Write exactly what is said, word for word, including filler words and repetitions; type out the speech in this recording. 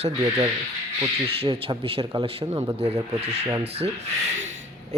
দুই হাজার পঁচিশে ছাব্বিশের কালেকশন আমরা দুই হাজার পঁচিশে আনছি।